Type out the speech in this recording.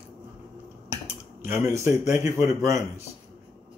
Yeah, I meant to say thank you for the brownies.